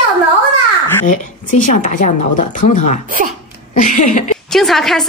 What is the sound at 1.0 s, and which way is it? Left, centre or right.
Speech, left.